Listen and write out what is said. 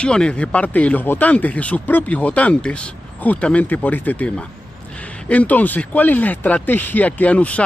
De parte de los votantes, de sus propios votantes, justamente por este tema. Entonces, ¿cuál es la estrategia que han usado?